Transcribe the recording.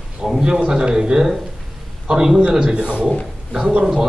엄기영 사장에게 바로 이 문제를 제기하고, 근데 한 걸음 더.